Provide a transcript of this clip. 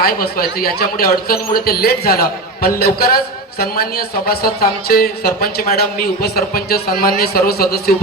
काय बसवायचं याच्यामुळे अडचणीमुळे ते लेट झालं. पण लवकरच सन्माननीय सभासद, आमचे सरपंच मॅडम, मी उपसरपंच, सन्माननीय सर्व सदस्य.